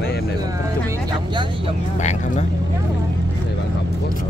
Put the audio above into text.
Mấy em này vẫn tập trung. Bạn không đó. Này bạn học.